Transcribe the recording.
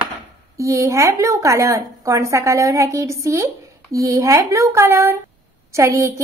ये है blue colour. कौन सा कलर है किड्स ये? ये है ब्लू कलर। चलिए।